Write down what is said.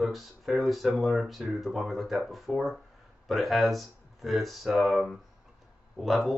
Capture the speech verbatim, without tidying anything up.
Looks fairly similar to the one we looked at before, but it has this um, level.